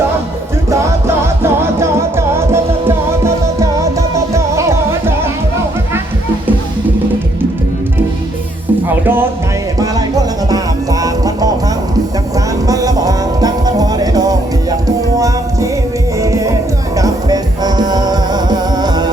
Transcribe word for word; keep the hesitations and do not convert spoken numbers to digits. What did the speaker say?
จอจอจอจอจอจอจอจอจอจอจอจอจอจอ เอาโดนไก่มาไล่คนละก็ตามสากมันบ่พังจังสารมันละบ่ห่างจังมันพอได้น้องที่อยากห่วมชีวิตกับเป็นอา